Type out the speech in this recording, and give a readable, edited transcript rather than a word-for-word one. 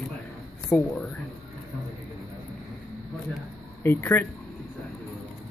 4. 8 crit.